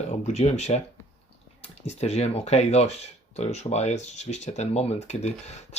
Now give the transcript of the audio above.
Obudziłem się i stwierdziłem, ok, dość, to już chyba jest rzeczywiście ten moment, kiedy